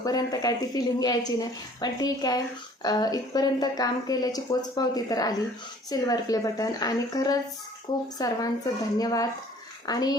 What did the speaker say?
पर्यंत काय ती फिलिंग यायची नाही, पण ठीक आहे. इथपर्यंत काम केल्याची पोचपावती तर आली, silver play button. आणि खरंच खूप सर्वांचं धन्यवाद. आणि.